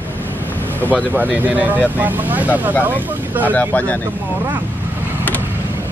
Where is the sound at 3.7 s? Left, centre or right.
Left.